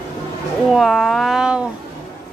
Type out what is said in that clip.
Wow.